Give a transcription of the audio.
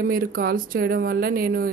మీరు కాల్స్ చేయడం వల్ల నేను.